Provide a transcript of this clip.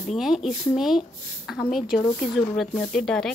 दिए हैं। इसमें हमें जड़ों की ज़रूरत नहीं होती, डायरेक्ट।